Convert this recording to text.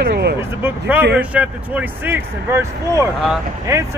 It's the book of Proverbs, chapter 26 and verse 4. Answer.